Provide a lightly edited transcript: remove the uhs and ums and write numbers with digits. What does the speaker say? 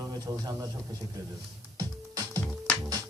Ve çalışanlara çok teşekkür ediyorum.